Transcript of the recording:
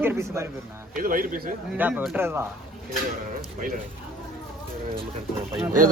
Piece மாதிரி போயிருண்ணா. எது வயிறு பீஸ்? இதான் இப்போ வெட்டுறதுதான். பையில.